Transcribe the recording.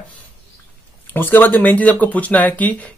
उसके बाद जो मेन चीज आपको पूछना है कि